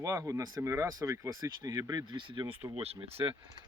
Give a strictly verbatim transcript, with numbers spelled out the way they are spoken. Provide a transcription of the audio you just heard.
Увагу на семирасовий класичний гібрид двісті дев'яносто вісім. Це